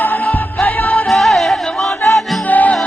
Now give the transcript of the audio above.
કયો રે જમાને.